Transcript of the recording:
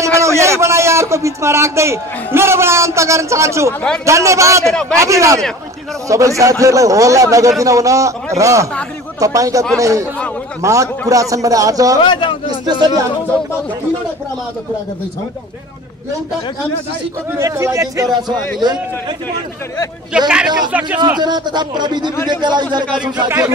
यही भनाइ यहाँहरूको बिचमा राख्दै मेरो भनाइ अन्त गर्न चाहन्छु। धन्यवाद, अभिवादन। सबै साथीहरूलाई होला नगर्दिन हुन र तपाईँका कुनै माग कुरा छन् भने आज स्पेसली हामी जम्मा तीनवटा कुरामा आज कुरा गर्दैछौँ। एउटा एमसीसी को विरोधका लागि गरेका छौँ हामीले, एउटा सूचना तथा प्रविधि विधेयकका लागि गरेका छौँ साथीहरू।